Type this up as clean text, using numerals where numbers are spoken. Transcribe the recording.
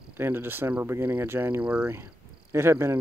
The end of December, beginning of January. It had been in